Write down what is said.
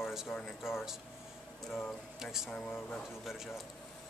As guarding the guards. But next time we have to do a better job.